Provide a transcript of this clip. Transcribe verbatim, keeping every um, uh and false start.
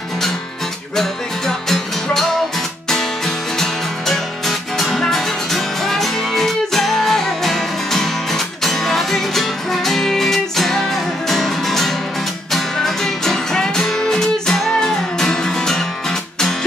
Do you really think you're in control? Well, and I think you're crazy. And I think you're crazy. And I think you're crazy.